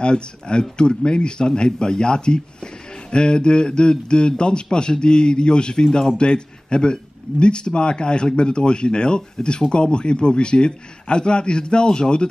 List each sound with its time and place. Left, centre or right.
0.0 s speech: left